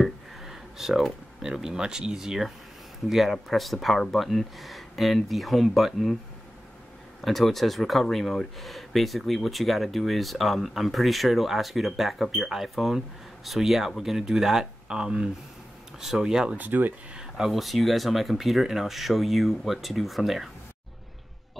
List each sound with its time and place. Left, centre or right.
0.5 s a sound: centre
1.4 s speech: centre
7.2 s speech: centre
16.0 s speech: centre
16.5 s speech: right
17.1 s speech: centre